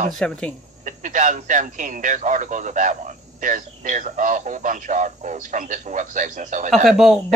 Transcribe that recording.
2017. The 2017, there's articles of that one. There's a whole bunch of articles from different websites and stuff like that. Okay,